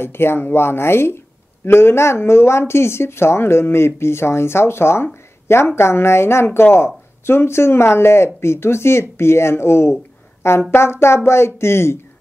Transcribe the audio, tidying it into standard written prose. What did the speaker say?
ထႅင်ႈ ဝႃႈၼႆ။ လိူဝ်ၼၼ်ႉ မိူဝ်ႈဝၼ်းထီႉ 12 လိူၼ်မေႇ ပီ 2022 ယၢမ်းၵၢင်ၼႂ်ၼၼ်ႉၵေႃႈ ၸုမ်းသိုၵ်းမၢၼ်ႈလႄႈ ပျီႇတူႉၸိတ်ႉ PNO ဢၼ်ပၵ်းတပ်ႉဝႆႉတီႈ